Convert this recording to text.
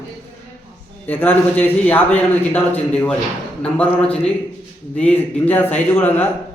ఎకరానికి వచ్చేసి 58 క్వింటాలు వచ్చింది దిగుబడి. నెంబర్ 1 వచ్చింది. గింజ సైజు కూడా.